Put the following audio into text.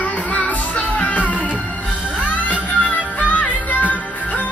My soul. I'm gonna find out.